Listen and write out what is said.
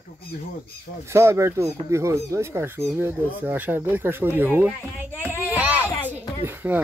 Sobe, Arthur, Cubiroso. Dois cachorros, meu Deus do céu. Acharam dois cachorros de rua.